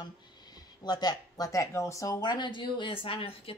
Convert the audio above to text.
Let that go. So what I'm going to do is I'm going to get